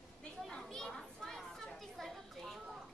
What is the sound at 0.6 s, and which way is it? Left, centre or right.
Children playing, centre.